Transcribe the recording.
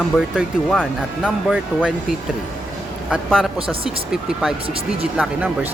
Number 31 at number 23. At para po sa 655 6-digit lucky numbers.